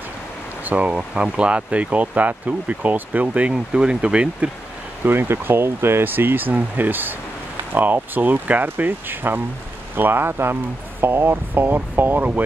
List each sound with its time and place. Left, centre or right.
0.7 s speech: centre
5.0 s speech: right